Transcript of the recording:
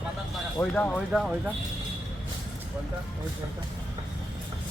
ওইটা ওইটা ওইটা। কোনটা? ওইটা।